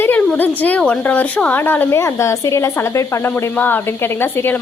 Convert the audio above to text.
Serial முடிஞ்சு 1.5 வருஷம் ஆனாலுமே அந்த சீரியலை செலிப்ரேட் பண்ண முடியுமா அப்படின்னு கேட்டிங்கன்னா சீரியல்.